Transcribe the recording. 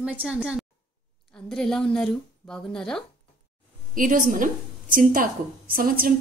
My channel. అందరూ ఎలా ఉన్నారు? బాగున్నారా? ఈరోజు మనం చింతాకు సంవత్సరం.